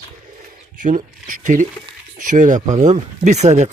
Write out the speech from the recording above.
Şunu şu teli şöyle yapalım. Bir saniye.